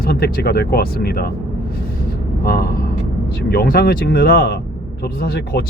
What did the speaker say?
선택지가 될 것 같습니다. 지금 영상을 찍느라 저도 사실.